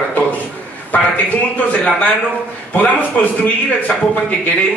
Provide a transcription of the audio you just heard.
Todos, para que juntos de la mano podamos construir el Zapopan que queremos.